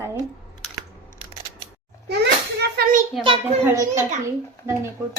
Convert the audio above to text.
आहे. यामध्ये हळद टाकली, धनेपूड.